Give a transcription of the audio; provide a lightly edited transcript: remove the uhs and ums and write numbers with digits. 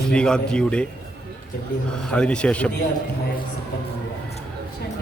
ശ്രീകാന്ത്ജിയുടെ അതിനുശേഷം.